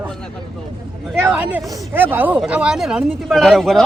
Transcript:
એ ભાઉ, આ વાને રણનીતિ બનાવી.